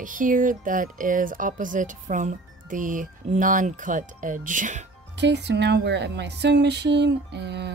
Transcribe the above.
Here that is opposite from the non-cut edge. Okay, so now we're at my sewing machine and